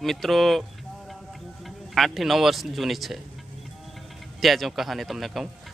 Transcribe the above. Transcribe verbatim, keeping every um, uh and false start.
મિત્રો, આઠથી નવ વર્ષ જૂની છે. ત્યાં જ હું કહાની તમને કહું.